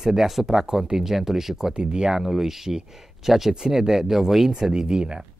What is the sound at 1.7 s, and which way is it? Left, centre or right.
Speech, right.